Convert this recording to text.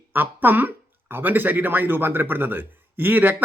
അപ്പം അവന്റെ ശരീരമായി രൂപാന്തരപ്പെടുന്നത്, ഈ രക്തം.